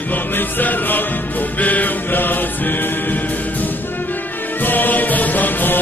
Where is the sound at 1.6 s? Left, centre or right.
Left.